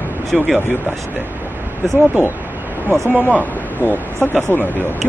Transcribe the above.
塩気がビュッと走って。で、その後、まあ、そのまま、こう、さっきはそうなんだけど、基